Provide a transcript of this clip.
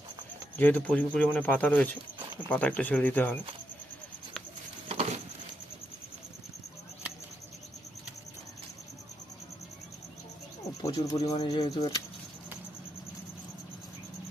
যেহেতু প্রচুর পরিমাণে পাতা রয়েছে, পাতা একটা ছেড়ে দিতে হবে। প্রচুর পরিমাণে যেহেতু।